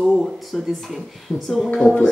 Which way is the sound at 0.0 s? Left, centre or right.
Centre.